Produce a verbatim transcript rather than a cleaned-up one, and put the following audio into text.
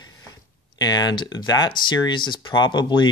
And that series is probably